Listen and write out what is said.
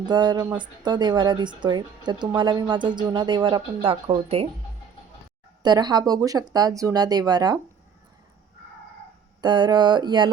सुंदर मस्त देवारा दिसतोय. तर तुम्हाला मी माझा जुना देवारा पण दाखवते. तर हा बघू शकता जुना देवारा. तर याला.